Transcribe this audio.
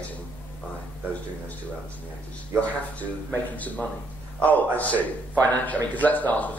By those doing those 2 hours in the 80s. You'll have to... Making some money. Oh, I see. Financial, I mean, because Let's Dance was